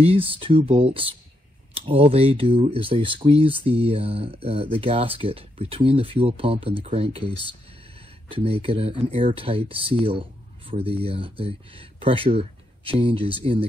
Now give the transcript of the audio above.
These two bolts, all they do is they squeeze the gasket between the fuel pump and the crankcase to make it an airtight seal for the pressure changes in the